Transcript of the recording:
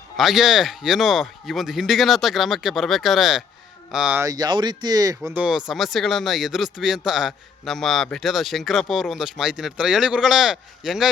ಹಾಗೆ ಏನು ಈ ಒಂದು ಹಿಂಡಿಗನಾಥ ಗ್ರಾಮಕ್ಕೆ ಬರಬೇಕಾದ್ರೆ ಯಾವ ರೀತಿ ಒಂದು ಸಮಸ್ಯೆಗಳನ್ನು ಎದುರಿಸ್ತೀವಿ ಅಂತ ನಮ್ಮ ಬೆಟ್ಟದ ಶಂಕರಪ್ಪ ಅವರು ಒಂದಷ್ಟು ಮಾಹಿತಿ ನೀಡ್ತಾರೆ. ಹೇಳಿ ಗುರುಗಳೇ, ಹೆಂಗ?